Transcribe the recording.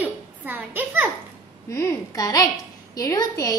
75th. Correct. 75.